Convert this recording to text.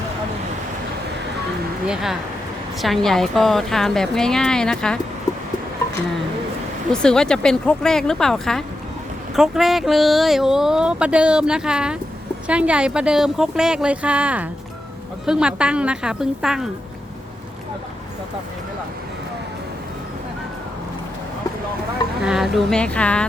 เนี่ยค่ะ ช่างใหญ่ก็ทานแบบง่าย ๆนะคะ รู้สึกว่าจะเป็นครกแรกหรือเปล่าคะ ครกแรกเลย โอ้ประเดิมนะคะ ช่างใหญ่ประเดิมครกแรกเลยค่ะ เพิ่งมาตั้งนะคะเพิ่งตั้ง จะตับเองไหมล่ะ ดูแม่ค้า